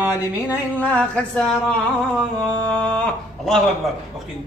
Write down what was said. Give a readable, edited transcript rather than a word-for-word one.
إلا خسارا. الله أكبر. أختي.